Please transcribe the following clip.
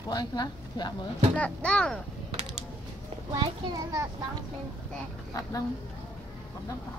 ពួកឯងខ្លះប្រាប់មើល Not done. Why can I not done princess? អត់ដឹងអត់ដឹង។